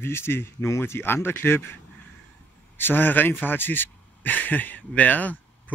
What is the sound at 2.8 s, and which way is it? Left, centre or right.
Speech, centre.